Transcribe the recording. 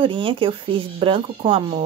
Que eu fiz branco com amor.